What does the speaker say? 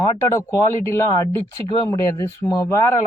மாட்டோட குவாலிட்டிலாம் அடிச்சுக்கவே முடியாது. சும்மா வேற.